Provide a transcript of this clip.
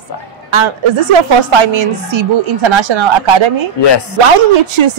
Is this your first time in Cebu International Academy? Yes. Why did you choose